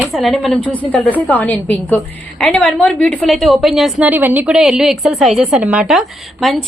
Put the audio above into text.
అలానే మనం చూసిన కలర్ వచ్చి onion pink. And one more beautiful అయితే ఓపెన్ చేస్తున్నారు. ఇవన్నీ కూడా L, XL sizes అనమాట. మంచి.